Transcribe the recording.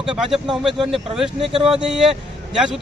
કે ભાજપના ઉમેદવારને પ્રવેશ નહીં કરવા દઈએ જ્યાં સુધી.